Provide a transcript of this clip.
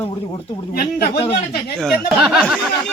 എന്റെ പൊന്നടച്ച, എനിക്ക്.